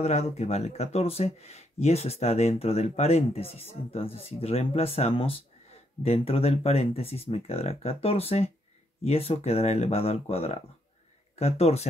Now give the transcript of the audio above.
Cuadrado, que vale 14, y eso está dentro del paréntesis. Entonces, si reemplazamos dentro del paréntesis, me quedará 14 y eso quedará elevado al cuadrado. 14.